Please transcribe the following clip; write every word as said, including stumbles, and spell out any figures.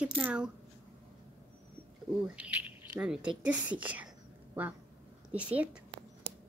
It now. Ooh, let me take this seashell. Wow, do you see it?